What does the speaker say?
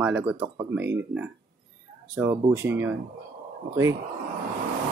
Lumalagotok pag mainit na. So, bushing yon. Okay.